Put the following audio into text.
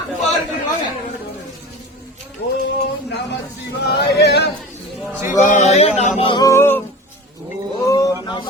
ஓம் நம சிவாய, சிவாய நம ஓம். ஓம் நம.